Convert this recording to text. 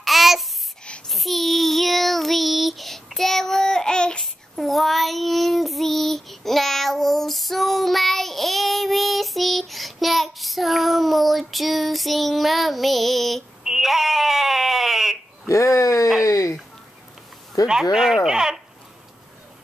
S T U V W X Y and Z. Now we'll show my ABC. Next time we'll choosing mommy. Yay! Yay! Good That's very girl. good.